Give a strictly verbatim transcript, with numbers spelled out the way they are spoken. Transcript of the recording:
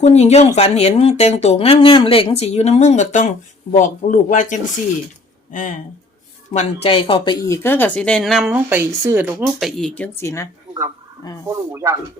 คุณยิ่งยงฝันเห็นแต่งตัวงามๆเลขมันสิอยู่นำมึงก็ต้องบอกลูกว่าจังซี่อ่า มั่นใจเข้าไปอีกก็ก็สิได้นำลงไปซื้อลงลงไปอีกจังซี่นะ มันก็ อ่า บ่รู้ย่าน